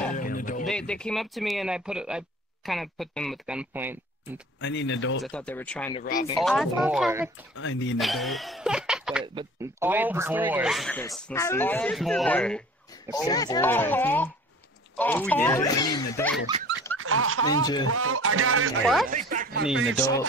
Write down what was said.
They came up to me and I kind of put them with gunpoint. I need an adult. I thought they were trying to rob me. Oh boy. I need an adult. But the way the story goes is this. Listen, oh boy. Oh boy. Oh yeah, I need an adult. Ninja. I got it. What? I need an adult.